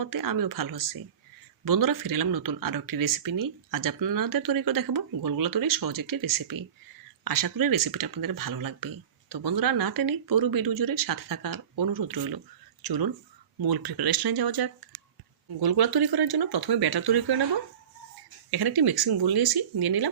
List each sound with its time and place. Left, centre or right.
0.0 s speech: right
18.5 s speech: right